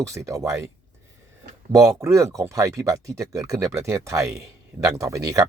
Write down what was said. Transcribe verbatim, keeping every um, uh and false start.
ลูกศิษย์เอาไว้ บอกเรื่องของภัยพิบัติที่จะเกิดขึ้นในประเทศไทย ดังต่อไปนี้ครับ